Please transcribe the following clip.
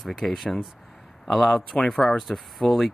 Specifications. Allow 24 hours to fully